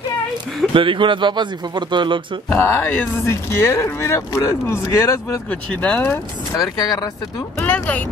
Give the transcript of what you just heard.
Le dijo unas papas y fue por todo el Oxxo. Ay, eso sí quieren, mira, puras musgueras, puras cochinadas. A ver, ¿qué agarraste tú? Unas galletas.